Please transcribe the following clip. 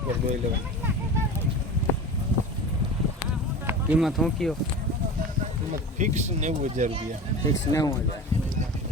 જોઈ લેવાનું. કિંમત હું કયો? કિંમત ફિક્સ 90,000 રૂપિયા. ફિક્સ 90,000.